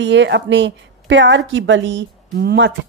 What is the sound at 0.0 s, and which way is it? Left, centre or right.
Speech, right.